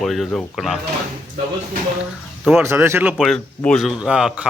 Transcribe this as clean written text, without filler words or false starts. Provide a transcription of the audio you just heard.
પડી જજો ઉકણા. તો વરસાદે કેટલો પડે બહુ આ.